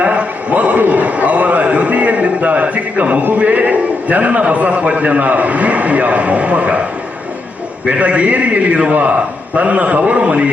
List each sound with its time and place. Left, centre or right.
0.0 s a sound: right
3.3 s a man's voice: right
7.9 s a man's voice: right